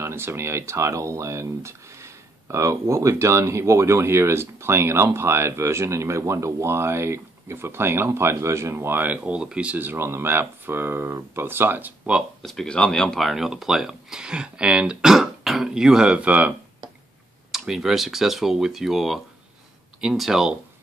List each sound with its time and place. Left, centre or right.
0.0 s speech: right; by 9.8 s centre
9.8 s speech: right
12.4 s speech: centre
13.2 s speech: centre; by 16.5 s right
17.5 s speech: centre